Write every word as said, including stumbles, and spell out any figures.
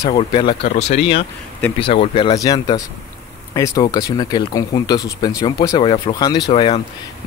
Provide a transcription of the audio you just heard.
A golpear la carrocería, te empieza a golpear las llantas. Esto ocasiona que el conjunto de suspensión pues se vaya aflojando y se vayan.